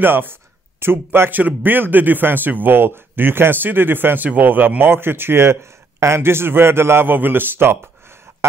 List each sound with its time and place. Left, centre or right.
0.0 s speech: right